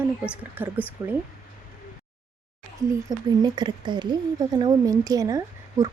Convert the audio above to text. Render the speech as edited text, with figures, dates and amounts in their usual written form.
ನಿಧಾನಕ್ಕೋಸ್ಕರ ಕರಗಿಸ್ಕೊಳ್ಳಿ. ಇಲ್ಲಿ ಈಗ ಬೆಣ್ಣೆ ಕರಗ್ತಾ ಇರಲಿ. ಇವಾಗ ನಾವು ಮೆಂತ್ಯನ.